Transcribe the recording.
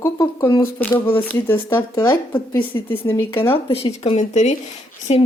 Покупок. Кому сподобалось відео, ставте лайк, підписуйтесь на мій канал, пишіть коментарі. Всім